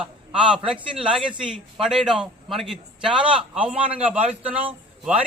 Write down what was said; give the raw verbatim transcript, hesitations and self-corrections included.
ఆ ఫ్లెక్సీని లాగేసి పడేయడం మనకి చాలా అవమానంగా భావిస్తున్నాం. వారి.